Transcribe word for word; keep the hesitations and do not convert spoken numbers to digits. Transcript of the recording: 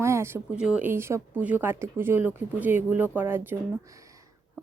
আসে পুজো, এইসব পুজো, কার্তিক পুজো, লক্ষ্মী পুজো এগুলো করার জন্য।